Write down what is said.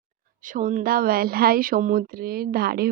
সন্ধ্যাবেলায় সমুদ্রের ধারে।